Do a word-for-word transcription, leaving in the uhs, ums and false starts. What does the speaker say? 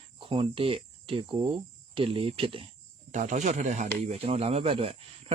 ခုနစ် တစ် တစ် ကိုး တစ် လေးဖြစ်တယ်ဒါတောက်လျှောက်ထွက်တဲ့ဟာတွေကြီးပဲ။ကျွန်တော်လာမယ့်ပတ်အတွက်။